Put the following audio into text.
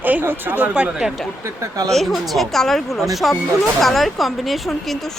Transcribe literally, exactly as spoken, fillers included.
এই হচ্ছে দোপাট্টাটা। প্রত্যেকটা কালার। এই হচ্ছে কালারগুলো, সবগুলো কালার কম্বিনেশন কিন্তু।